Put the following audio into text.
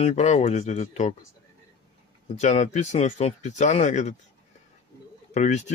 Не проводит этот ток. Хотя написано, что он специально этот провести.